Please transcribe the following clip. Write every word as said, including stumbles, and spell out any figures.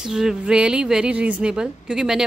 Really very reasonable, क्योंकि मैंने।